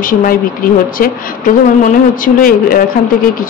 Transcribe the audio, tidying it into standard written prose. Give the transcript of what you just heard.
সিমাই বিক্রি হচ্ছে। প্রথমে মনে হচ্ছিল এখান থেকে কিছু।